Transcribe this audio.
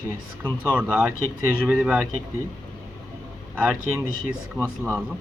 Sıkıntı orada. Erkek tecrübeli bir erkek değil. Erkeğin dişiyi sıkması lazım.